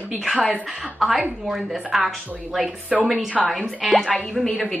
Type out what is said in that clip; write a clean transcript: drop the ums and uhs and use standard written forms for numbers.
Because I've worn this actually like so many times, and I even made a video.